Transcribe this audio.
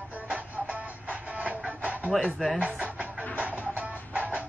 What is this?